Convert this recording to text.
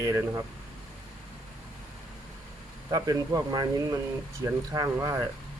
เลยนะครับ ถ้าเป็นพวกมามิ้นมันเขียนข้างว่า